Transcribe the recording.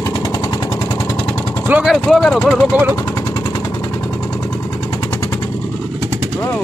Slow करो, slow करो, थोड़ा रोको बोलो।